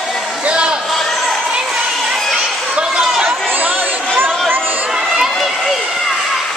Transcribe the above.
Yeah. Go, go, go.